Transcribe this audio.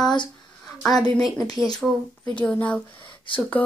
And I'll be making a PS4 video now, so go.